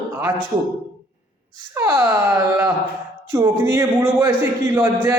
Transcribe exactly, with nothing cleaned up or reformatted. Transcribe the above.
আছো। শালা, চোখ নিয়ে বুড়ো বয়সে কি লজ্জা।